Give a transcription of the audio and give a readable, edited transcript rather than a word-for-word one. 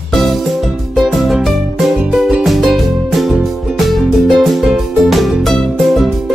(no speech)